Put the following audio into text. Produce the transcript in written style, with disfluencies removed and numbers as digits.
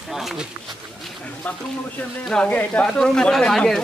Bathroom অবশ্যই এমনি লাগে, বাথরুম লাগে।